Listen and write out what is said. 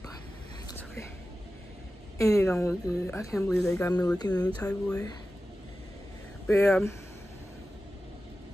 It's okay. And it don't look good. I can't believe they got me looking any type of way. But yeah.